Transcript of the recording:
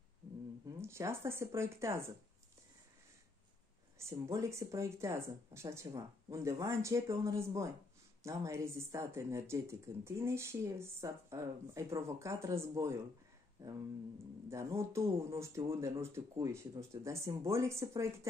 Și asta se proiectează. Simbolic se proiectează așa ceva. Undeva începe un război. N-a mai rezistat energetic în tine și ai provocat războiul. Dar nu tu, nu știu unde, nu știu cui și nu știu, dar simbolic se proiectează.